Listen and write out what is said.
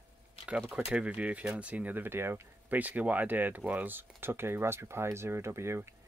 Grab a quick overview if you haven't seen the other video. Basically what I did was took a Raspberry Pi Zero W.